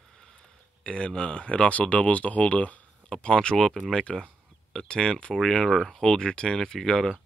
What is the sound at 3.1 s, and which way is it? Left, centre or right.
Speech, centre.